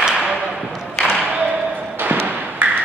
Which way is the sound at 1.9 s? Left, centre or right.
Right.